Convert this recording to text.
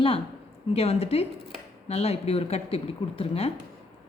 இங்கே வந்துட்டு நல்லா இப்படி ஒரு கட்டு இப்படி கொடுத்துருங்க.